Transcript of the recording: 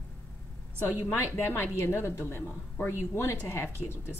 So that might be another dilemma, or you wanted to have kids with this